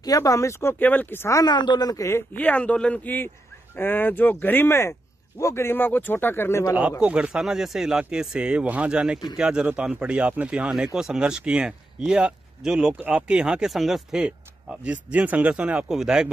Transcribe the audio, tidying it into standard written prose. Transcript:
कि अब हम इसको केवल किसान आंदोलन के, ये आंदोलन की जो गरिमा है वो गरिमा को छोटा करने वाला। आपको घड़साना जैसे इलाके से वहां जाने की क्या जरूरत आन पड़ी? आपने तो यहाँ अनेकों संघर्ष किए हैं। ये जो लोग आपके यहाँ के संघर्ष थे, जिन संघर्षों ने आपको विधायक।